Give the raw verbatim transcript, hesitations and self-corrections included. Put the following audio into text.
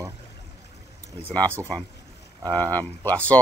He's an Arsenal fan. Um, but I saw.